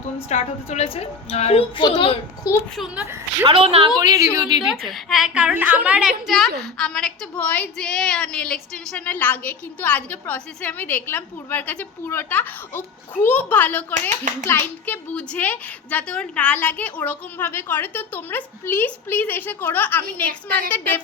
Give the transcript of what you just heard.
নতুন স্টার্ট হতে চলেছে। আর খুব প্রথম সুন্দর, খুব সুন্দর। আরো না করিয়ে রিভিউ দিয়ে দিচ্ছে। হ্যাঁ, কারণ আমার একটা ভয় যে নেল এক্সটেনশনে লাগে, কিন্তু আজকে প্রসেসে আমি দেখলাম পূর্বার কাছে পুরোটা ও খুব ভালো করে ক্লায়েন্টকে বুঝে যাতে ওর না লাগে ওরকম ভাবে করে। তো তোমরা প্লিজ প্লিজ এসে করো। আমি নেক্সট মান্থে।